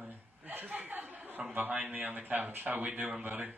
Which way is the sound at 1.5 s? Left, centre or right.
Right.